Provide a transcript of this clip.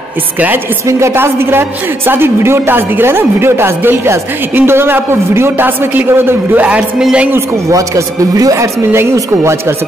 Scratch spin का task दिख रहा है, साथ ही वीडियो टास्क दिख रहा है ना, video task, daily task, इन दोनों में आपको वीडियो टास्क में क्लिक करो तो वीडियो एड्स मिल जाएंगे, उसको वॉच कर सकते हो, वीडियो एड्स मिल जाएंगे, उसको वॉच कर सकते हो।